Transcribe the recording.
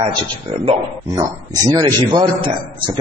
eccetera. No, no. Il Signore ci porta, sappiamo